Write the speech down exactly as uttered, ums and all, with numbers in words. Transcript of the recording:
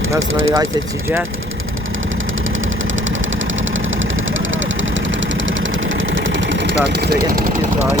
У нас навігація J-Jet. Так, все, я під'їжджаю.